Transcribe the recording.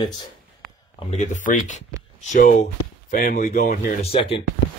I'm going to get the Freak Show family going here in a second.